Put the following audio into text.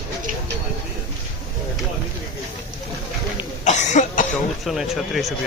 1436 રૂપિયા.